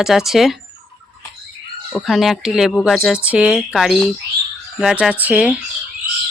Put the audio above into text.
আছে, ওখানে একটি লেবু গাছ আছে, কারি গাছ আছে।